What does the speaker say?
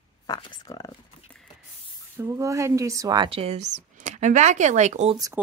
Foxglove. So we'll go ahead and do swatches. I'm back at like old school.